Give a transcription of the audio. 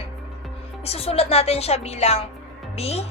Isusulat natin siya bilang B.